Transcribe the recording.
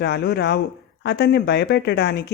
రావు. అతన్ని భయపెట్టడానికి.